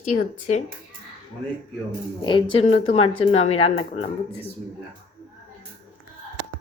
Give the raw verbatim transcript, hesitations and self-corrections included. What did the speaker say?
হচ্ছে, অনেক প্রিয় আমার। এর জন্য তোমার জন্য আমি রান্না করলাম, বুঝছো? বিসমিল্লাহ।